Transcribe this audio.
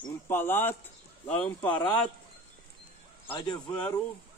În palat, la împărat, adevărul.